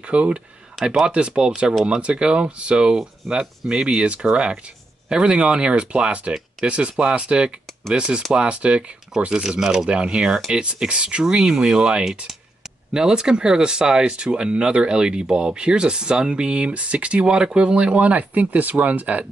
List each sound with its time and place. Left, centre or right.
0.0 s speech: right
0.8 s speech: centre
4.0 s speech: right
7.0 s speech: centre
7.2 s speech: right
9.3 s speech: centre
9.8 s speech: right
17.2 s speech: right
17.9 s speech: right